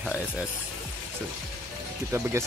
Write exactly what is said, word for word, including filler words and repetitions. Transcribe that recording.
H S S. Kita bergeser.